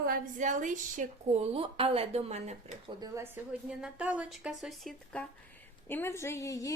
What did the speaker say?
Взяли ще колу, але до мене приходила сьогодні Наталочка, сусідка, і ми вже її.